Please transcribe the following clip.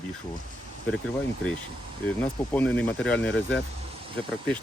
Більшого. Перекриваємо криші. У нас поповнений матеріальний резерв вже практично.